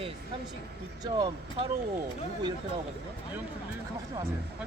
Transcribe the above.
39.85, 65 이렇게 나오거든요. 그럼 하지 마세요.